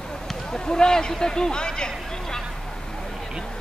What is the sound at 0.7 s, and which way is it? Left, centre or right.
Speech, centre.